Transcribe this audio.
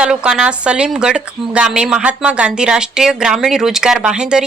તાલુકાના સલીમગઢ ગામે મહાત્મા ગાંધી રાષ્ટ્રીય ગ્રામીણ રોજગાર બાહેંધરી.